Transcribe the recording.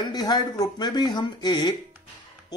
aldehyde group में भी हम एक